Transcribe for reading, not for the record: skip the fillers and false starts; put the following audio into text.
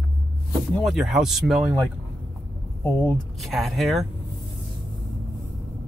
You don't want your house smelling like old cat hair.